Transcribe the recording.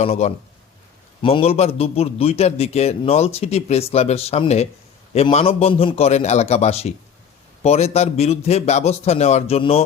জনগণ। মঙ্গলবার দুপুর 2টার দিকে নলছিটি প্রেস ক্লাবের সামনে এ মানববন্ধন করেন এলাকাবাসী। পরে তার বিরুদ্ধে ব্যবস্থা নেওয়ার জন্য।